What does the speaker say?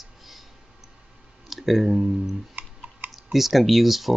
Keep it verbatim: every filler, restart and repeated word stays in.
Um, this can be used for.